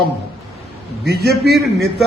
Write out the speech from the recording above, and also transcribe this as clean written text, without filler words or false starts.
সম্ভব। বিজেপির নেতা।